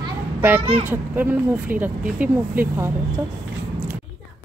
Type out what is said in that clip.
बैठी हुई छत पे मैंने मूंगफली रख दी थी, मूंगफली खा रहे हैं सब।